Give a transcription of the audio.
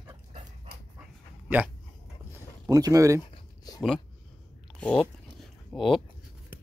Gel. Bunu kime vereyim? Bunu. Hop. Hop.